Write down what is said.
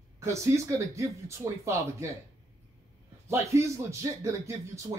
Because he's going to give you 25 a game. Like, he's legit going to give you 20.